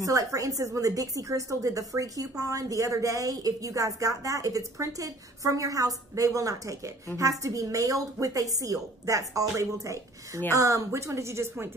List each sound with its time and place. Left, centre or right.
0.0 s a woman's voice: right